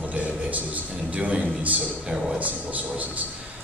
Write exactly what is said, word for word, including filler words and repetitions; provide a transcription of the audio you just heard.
Databases and doing these sort of pairwise single sources.